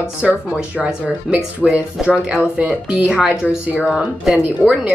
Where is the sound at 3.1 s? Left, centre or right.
Centre.